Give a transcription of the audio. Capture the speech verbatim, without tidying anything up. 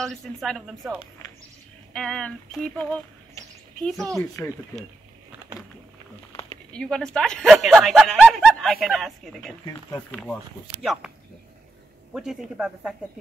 Is inside of themselves. And people, people. Please say it again. You gonna start? I can, I can, I can, I can ask it again. Okay, that's the last question. Yeah. What do you think about the fact that